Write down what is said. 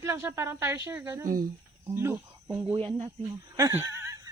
Lang siya, parang tarsier, ganun. Ungguyan natin.